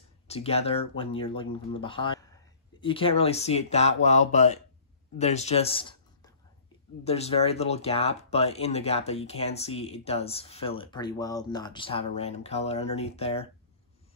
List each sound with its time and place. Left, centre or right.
0.3 s speech: centre